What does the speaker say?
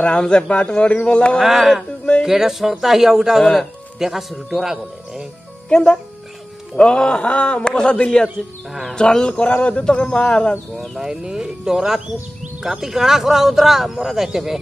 आराम से पाठ पढ़ी बोला। केड़ा सरता हिया उठा बोले। देखा सुरु डरा गले। केंदा? ओ हाँ, मौसा दिली আছে। চল করার হতে তোকে মার। ନାଇନି, ଡରାକୁ କାତି କାଣା କରା ଉତରା ମରା ଯାଇତେବେ।